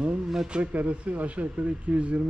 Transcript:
Metrekaresi aşağı yukarı 220.